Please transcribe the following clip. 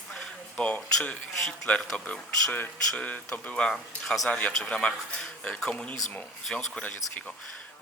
Bo czy Hitler to był, czy to była Chazaria, czy w ramach komunizmu, Związku Radzieckiego.